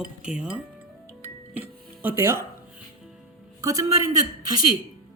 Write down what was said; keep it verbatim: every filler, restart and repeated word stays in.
볼게요. 어때요? 거짓말인 듯 다시.